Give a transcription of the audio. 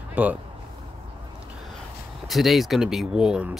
But today's going to be warm,